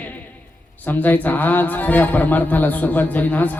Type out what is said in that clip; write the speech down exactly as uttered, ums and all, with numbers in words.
समजायचं आज खऱ्या परमार्थाला सुरुवात झाली ना आज.